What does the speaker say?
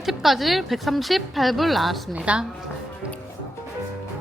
팁까지 138불 나왔습니다.